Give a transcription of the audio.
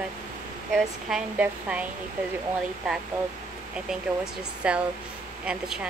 It was kind of fine because we only tackled, I think it was just cell and the